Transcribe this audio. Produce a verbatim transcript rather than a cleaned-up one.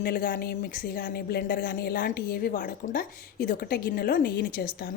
గిన్నెలు కానీ, మిక్సీ కానీ, బ్లెండర్ కానీ ఎలాంటి ఏవి వాడకుండా ఇది ఒకటే గిన్నెలో నెయ్యిని చేస్తాను.